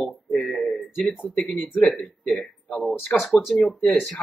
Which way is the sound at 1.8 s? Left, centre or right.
Left.